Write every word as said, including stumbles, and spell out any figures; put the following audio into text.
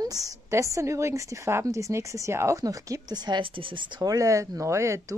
Und das sind übrigens die Farben, die es nächstes Jahr auch noch gibt. Das heißt, dieses tolle neue